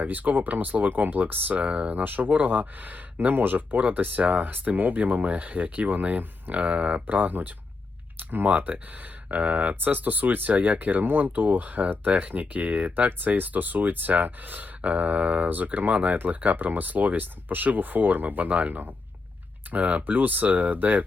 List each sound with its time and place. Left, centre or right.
0.0 s speech: right